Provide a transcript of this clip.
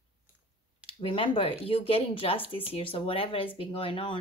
Remember, you getting justice here. So whatever has been going on,